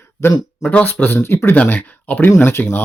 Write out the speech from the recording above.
தென் Madras presidency இப்படி தானே அப்படின்னு நினச்சிங்கன்னா.